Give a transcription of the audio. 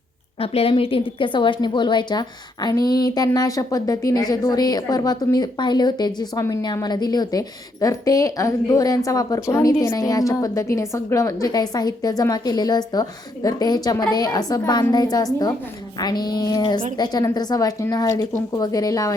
आपल्याला मिळतील तितक्या सवाष्णी बोलवायच्या आणि त्यांना अशा पद्धतीने जे दोरे परवा तुम्ही पाहिले होते, जे स्वामींनी आम्हाला दिले होते, तर ते दोऱ्यांचा वापर करून इथे नाही अशा पद्धतीने सगळं जे काही साहित्य जमा केलेलं असतं तर ते ह्याच्यामध्ये असं बांधायचं असतं आणि त्याच्यानंतर सवाष्णींना हळदी कुंकू वगैरे लावायचं.